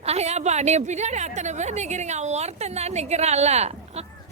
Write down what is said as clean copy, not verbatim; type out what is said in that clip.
ஏப்பா, நீங்க பின்னாடி அத்தனை பேர் நிக்கிறீங்க, அவன் ஒருத்தன் தான் நிக்கிறான்ல.